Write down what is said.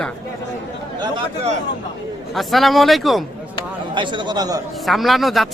আসসালামু আলাইকুম। সামলানো যাচ্ছে।